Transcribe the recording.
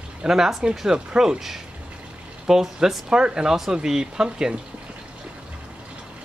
And I'm asking him to approach both this part and also the pumpkin.